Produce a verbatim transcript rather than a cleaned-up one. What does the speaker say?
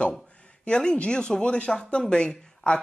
E além disso, eu vou deixar também